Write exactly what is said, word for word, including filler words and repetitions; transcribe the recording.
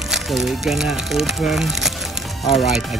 So we're gonna open. All right, I